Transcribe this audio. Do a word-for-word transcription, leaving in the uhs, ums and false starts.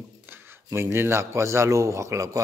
Mình liên lạc qua Zalo hoặc là qua.